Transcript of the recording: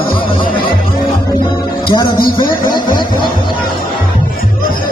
क्या ردیف ہے؟